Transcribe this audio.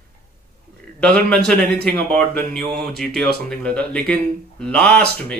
Doesn't mention anything about the new GTA or something like that. लेकिन last में।